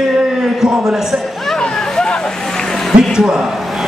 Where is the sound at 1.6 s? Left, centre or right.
Centre.